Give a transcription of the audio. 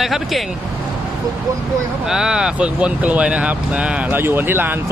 อะไรครับพี่เก่ง ฝึกวนกลวยครับผม ฝึกวนกลวยนะครับเราอยู่กันที่ลาน